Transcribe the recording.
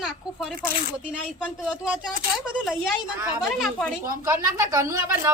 આખું ફરી ફરી ગોતી ના આવી, પણ તું આ ચાલ બધું લઈ આવી, મને ખબર ના પડી. કોમ કર નાખ ને ઘરનું આપણે.